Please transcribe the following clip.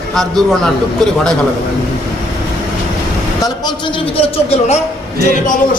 আর দুর্ঘটনা টুক করে ঘটায় ফেলাবে। তাহলে পঞ্চেন্দ্রিয়ের ভিতরে চোখ গেল না, চোখ একটা অমূল্য।